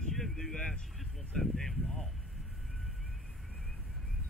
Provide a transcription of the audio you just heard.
She didn't do that. She just wants that damn ball.